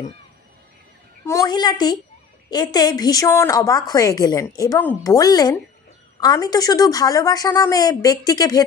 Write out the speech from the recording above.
মহিলাটি এতে ভীষণ অবাক হয়ে গেলেন এবং বললেন, আমি তো শুধু ভালোবাসা নামে ব্যক্তিকে।